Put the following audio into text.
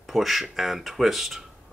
push and twist.